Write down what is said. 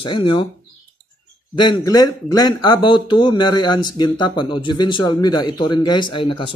Sa inyo. Then Glenn Abao to Mary Ann Guintapan o Juvencio Almeida, ito rin guys ay.